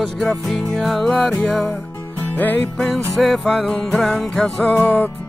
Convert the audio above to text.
Sgrafigna l'aria e i pensé fan un gran casot.